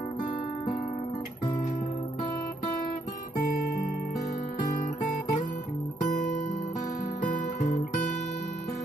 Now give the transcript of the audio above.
(no speech)